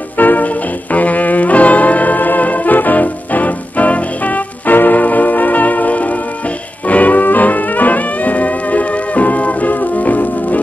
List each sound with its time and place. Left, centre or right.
0.2 s music: left